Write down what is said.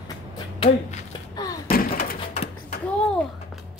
Hey. Let's go.